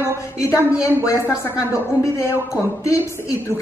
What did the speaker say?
Y también voy a estar sacando un video con tips y truquitos.